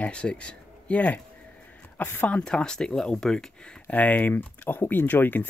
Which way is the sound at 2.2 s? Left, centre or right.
Centre.